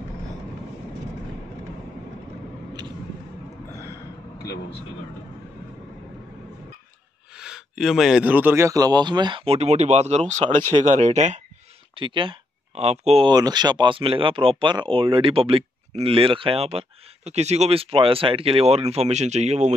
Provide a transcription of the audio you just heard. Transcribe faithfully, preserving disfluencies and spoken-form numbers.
Club house का garden. ये मैं इधर उतर गया क्लब हाउस में। मोटी मोटी बात करूँ, साढ़े छः का रेट है, ठीक है। आपको नक्शा पास मिलेगा proper, already public ले रखा है यहाँ पर। तो किसी को भी इस साइट के लिए और इन्फॉर्मेशन चाहिए वो।